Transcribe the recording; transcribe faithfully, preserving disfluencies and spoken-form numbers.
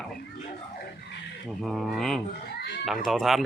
อื้อหือ ดังเตาถ่าน.